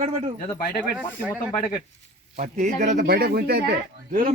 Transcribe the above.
బయటకు పెట్టు, పత్తి మొత్తం బయటకు పెట్టు. పత్తి జర బయట గుంతే అయిపోయి.